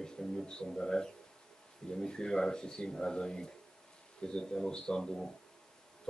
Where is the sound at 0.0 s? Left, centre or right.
Centre.